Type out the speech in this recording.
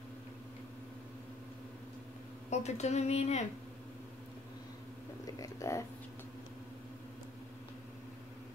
Hope it's only me and him. The guy left.